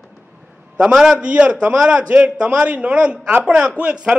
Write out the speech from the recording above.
તમારા દિયર, તમારા જેઠ, તમારી નણંદ, આપણે આખું એક.